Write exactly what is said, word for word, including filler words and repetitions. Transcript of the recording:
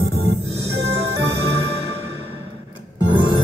(no speech)